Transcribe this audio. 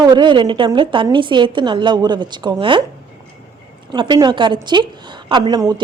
ஒரு 2 டம்ளர் தண்ணி சேர்த்து நல்லா ஊற வச்சுக்கோங்க. அப்படின்னு நம்ம கரைச்சி அப்படி நம்ம ஊற்றி.